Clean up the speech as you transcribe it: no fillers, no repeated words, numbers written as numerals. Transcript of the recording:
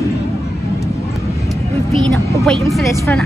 We've been waiting for this for an